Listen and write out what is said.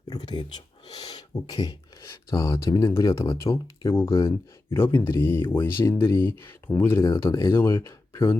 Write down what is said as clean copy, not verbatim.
이렇게 되겠죠. 오케이. 자, 재밌는 글이었다, 맞죠? 결국은 유럽인들이, 원시인들이 동물들에 대한 어떤 애정을 표현.